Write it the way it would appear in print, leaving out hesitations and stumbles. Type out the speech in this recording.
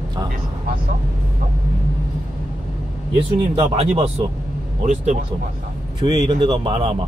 아. 예수님 봤어? 너? 예수님 나 많이 봤어. 어렸을 때부터. 어디서 봤어? 교회 이런 데가 많아 막.